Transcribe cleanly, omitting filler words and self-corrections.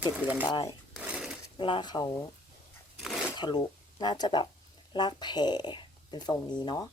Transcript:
7 เดือนได้ รากเขา ทะลุน่าจะแบบรากแผ่เป็นทรงนี้เนาะ